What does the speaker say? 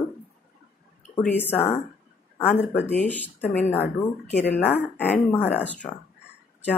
Orissa, Andhra Pradesh, Tamil Nadu, Kerala and Maharashtra.